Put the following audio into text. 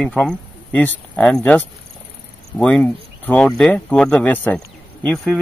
From east and just going throughout day toward the west side. If we